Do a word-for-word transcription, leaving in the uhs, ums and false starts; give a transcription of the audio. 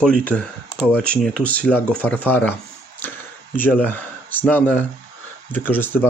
Polity, po łacinie Tussilago farfara. Ziele znane, wykorzystywane.